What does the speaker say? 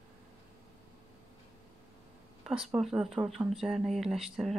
Pasportu da tortun üzərinə yerləşdirirəm.